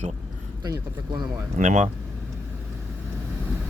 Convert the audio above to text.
Та ні, там такого немає. Нема.